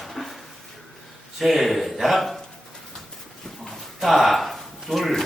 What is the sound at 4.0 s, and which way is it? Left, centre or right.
Speech, centre.